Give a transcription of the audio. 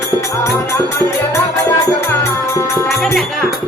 Rama Jaya Rama Raghava. Raga.